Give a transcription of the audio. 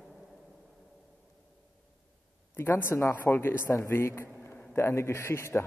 Die ganze Nachfolge ist ein Weg, der eine Geschichte